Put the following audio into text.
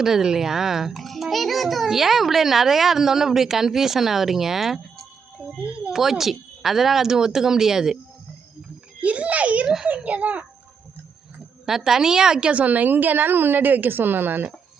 இல்லையா? ஏன் இப்படி நிறையா இருந்தோன்னே இப்படி கன்ஃபியூஷன் ஆகுறீங்க? போச்சு, அதெல்லாம் அது ஒத்துக்க முடியாது. இல்ல, இருக்கு இங்கதான். நான் தனியாக வைக்க சொன்னேன், இங்கேனாலும் முன்னாடி வைக்க சொன்னேன் நான்.